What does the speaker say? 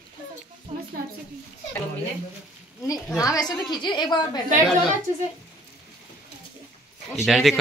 नहीं, हाँ वैसे तो खींचिए, एक बार बैठ जाओ अच्छे से। इधर देखो।